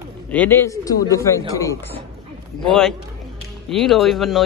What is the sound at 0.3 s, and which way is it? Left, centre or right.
Speech, centre.